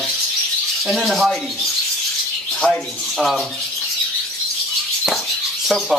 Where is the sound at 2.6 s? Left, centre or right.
Centre.